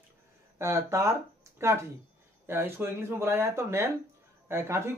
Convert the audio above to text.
तार काठी, इसको इंग्लिश में बोला जाए तो नेल काठी।